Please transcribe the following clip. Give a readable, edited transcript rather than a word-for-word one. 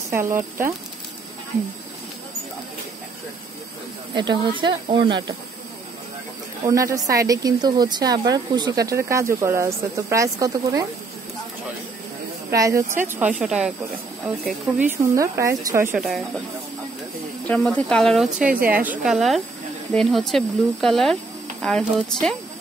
সালোয়ারটা, এটা হচ্ছে ওড়নাটা। ওড়নাটার সাইডে কিন্তু হচ্ছে আবার কুশি কাটার কাজও করা আছে। তো প্রাইস কত করে? প্রাইস হচ্ছে 600 টাকা করে। ওকে, খুবই সুন্দর, প্রাইস 600 টাকা করে। এটার মধ্যে কালার হচ্ছে এই যে অ্যাশ কালার, দেন হচ্ছে ব্লু কালার, আর হচ্ছে